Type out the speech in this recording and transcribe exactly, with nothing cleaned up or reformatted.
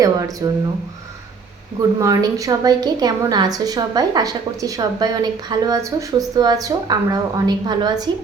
দেওয়ার জন্য। Good morning সবাইকে, কেমন আছো সবাই? আশা করছি সবাই অনেক ভালো আছো, সুস্থ আছো। আমরাও অনেক ভালো আছি।